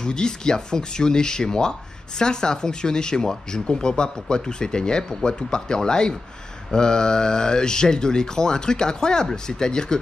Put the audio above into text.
Je vous dis ce qui a fonctionné chez moi. Ça a fonctionné chez moi. Je ne comprends pas pourquoi tout s'éteignait, pourquoi tout partait en live. Gel de l'écran, un truc incroyable. C'est-à-dire que